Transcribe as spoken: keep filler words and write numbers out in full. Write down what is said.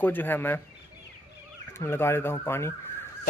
को जो है मैं लगा लेता हूँ पानी।